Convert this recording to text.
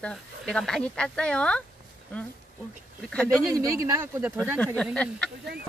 내가 많이 땄어요. 응. 우리 내년이 맥이 나갖고 이제 돌잔치하게 생겼네.